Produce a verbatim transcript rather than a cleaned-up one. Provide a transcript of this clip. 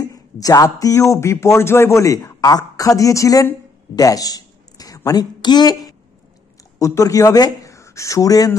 জাতীয় বিপর্যয় বলে আখ্যা দিয়েছিলেন ড্যাশ, মানে কে? উত্তর কি হবে? সুরেন্দ্র।